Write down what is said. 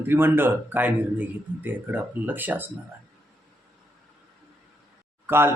मंत्रिमंडळ काय निर्णय घेते त्याकडे आपलं लक्ष असणार आहे. काल.